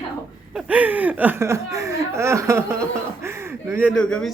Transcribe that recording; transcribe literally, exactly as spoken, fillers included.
หนูอย่าดุกับพี่